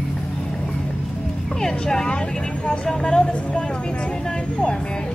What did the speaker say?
And showing in the beginning cross rail medal, this is going to be 294 Mary.